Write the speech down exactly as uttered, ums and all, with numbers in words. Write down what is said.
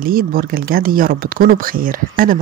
مواليد برج الجدي، يا رب تكونوا بخير. أنا.